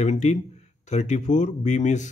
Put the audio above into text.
17, 34, B means.